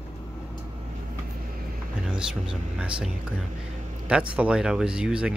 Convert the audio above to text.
I know this room's a mess. I need to clean up. That's the light I was using.